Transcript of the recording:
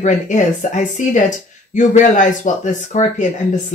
Is I see that you realize what the scorpion and the